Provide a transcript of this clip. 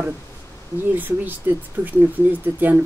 Years wisted, puxtn fnist yan.